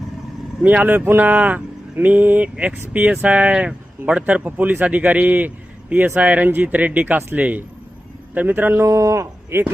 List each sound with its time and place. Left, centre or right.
0.6 s speech: right
8.8 s speech: right